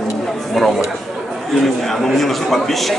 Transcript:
Ромы. И меня. Но мне нужны подписчики.